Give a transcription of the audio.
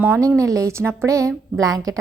Morning నేను లేచినప్పుడే blanket.